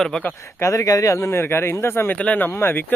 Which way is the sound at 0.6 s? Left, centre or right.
Left.